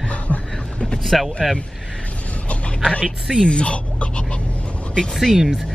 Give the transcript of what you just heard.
So, it seems